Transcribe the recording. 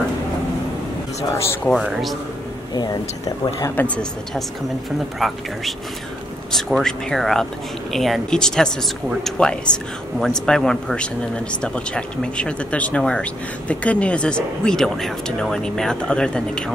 These are our scorers, and that what happens is the tests come in from the proctors, scores pair up, and each test is scored twice, once by one person and then it's double checked to make sure that there's no errors. The good news is we don't have to know any math other than to count.